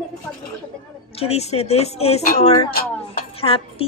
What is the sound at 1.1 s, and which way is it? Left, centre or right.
Speech, left.